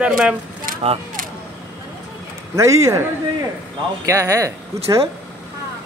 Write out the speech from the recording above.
Ma'am. हाँ। नहीं है। क्या है? कुछ है।